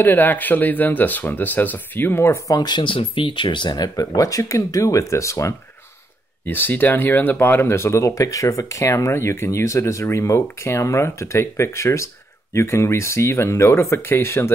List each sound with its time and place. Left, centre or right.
0.0 s speech: left
3.6 s speech: left
6.4 s speech: left